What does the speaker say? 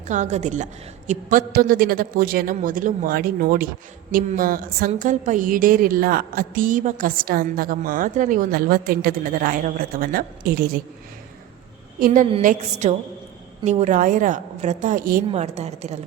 ಆಗೋದಿಲ್ಲ. 21 ದಿನದ ಪೂಜೆಯನ್ನು ಮೊದಲು ಮಾಡಿ ನೋಡಿ. ನಿಮ್ಮ ಸಂಕಲ್ಪ ಈಡೇರಿಲ್ಲ, ಅತೀವ ಕಷ್ಟ ಅಂದಾಗ ಮಾತ್ರ ನೀವು 48 ದಿನದ ರಾಯರ ವ್ರತವನ್ನು ಹಿಡೀರಿ. ಇನ್ನು ನೆಕ್ಸ್ಟು ನೀವು ರಾಯರ ವ್ರತ ಏನು ಮಾಡ್ತಾ ಇರ್ತೀರಲ್ವ.